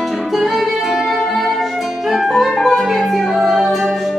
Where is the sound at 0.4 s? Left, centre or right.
Centre.